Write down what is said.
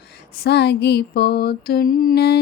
సాగిపోతున్న.